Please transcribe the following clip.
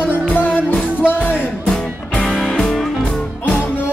Line was flying. On.